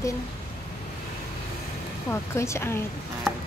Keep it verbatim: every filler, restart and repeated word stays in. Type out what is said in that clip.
ទៀតគាត់ឃើញឆ្អែត។